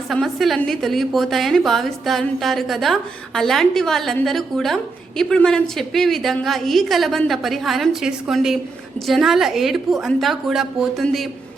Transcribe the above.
సమస్యలన్నీ తొలగిపోతాయని భావిస్తూ ఉంటారు కదా. అలాంటి వాళ్ళందరూ కూడా ఇప్పుడు మనం చెప్పే విధంగా ఈ కలబంద పరిహారం చేసుకోండి. జనాల ఏడుపు అంతా కూడా పోతుంది.